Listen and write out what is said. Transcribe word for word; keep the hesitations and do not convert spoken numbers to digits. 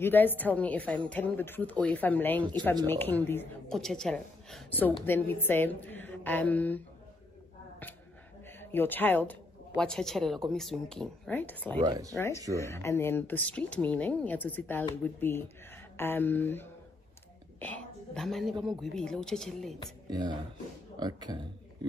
You guys tell me if I'm telling the truth or if I'm lying, if I'm making these. So then we'd say, um, your child wa chechela ko miswinking, right? Sliding, Right, right? Sure. And then the street meaning ya Tsotsitaal would be, um, eh, damane ba mo gwebile o checheletse. Yeah. Okay.